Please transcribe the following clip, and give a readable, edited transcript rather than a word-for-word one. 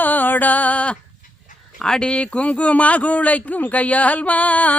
அடி குங்குமா குழைக்கும் கையால்.